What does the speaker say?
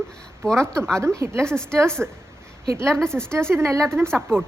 പുറത്തും, അതും ഹിറ്റ്ലറിന്റെ sisters ഇതിനെല്ലാത്തിനും support.